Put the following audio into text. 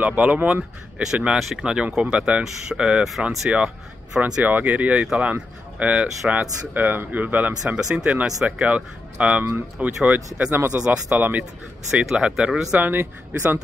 A balomon, és egy másik nagyon kompetens francia-algériai talán srác ül velem szembe szintén nagy stackkel, úgyhogy ez nem az az asztal, amit szét lehet terrorizálni, viszont.